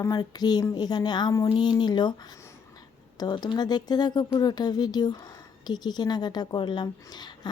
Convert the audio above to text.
আমার ক্রিম, এখানে আমও নিয়ে নিল। তো তোমরা দেখতে থাকো পুরোটা ভিডিও, কী কী কেনাকাটা করলাম।